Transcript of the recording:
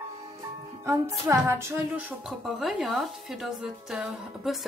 An zwar hat ech hei elo scho preparéiert, fir dass et e bësse.